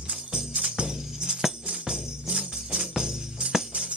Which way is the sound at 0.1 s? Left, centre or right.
Right.